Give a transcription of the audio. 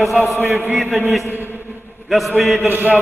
Показав свою відданість для своєї держави.